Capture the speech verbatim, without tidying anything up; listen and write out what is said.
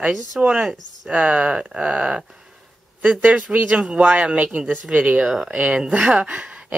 I just wanna, uh, uh, th there's reason why I'm making this video, and, uh,